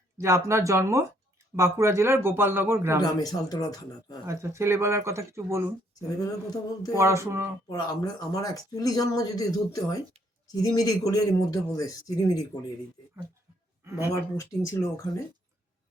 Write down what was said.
যে আপনার জন্ম বাঁকুড়া জেলার গোপালনগর গ্রামে। গ্রামে, শালতোড়া থানা। হ্যাঁ। আচ্ছা, ছেলেবেলার কথা কিছু বলুন। ছেলেবেলার কথা বলতে পড়াশুনো। আমার অ্যাকচুয়ালি জন্ম যদি ধরতে হয় চিরিমিরি কলিয়ারি, মধ্যপ্রদেশ, চিরিমিরি কলিয়ারিতে। বাবার পোস্টিং ছিল ওখানে।